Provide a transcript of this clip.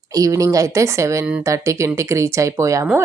Evening అయితే 7:30కి ఇంటికి reach అయిపోయాము.